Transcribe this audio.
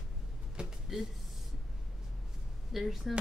There's some